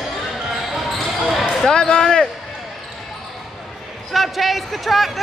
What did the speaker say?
Dive on it. Good job, Chase. Good try.